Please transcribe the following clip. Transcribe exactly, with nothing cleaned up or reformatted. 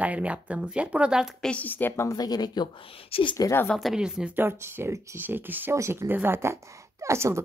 Ayrım yaptığımız yer. Burada artık beş şişle yapmamıza gerek yok. Şişleri azaltabilirsiniz. dört şişe, üç şişe, iki şişe, o şekilde zaten açıldık.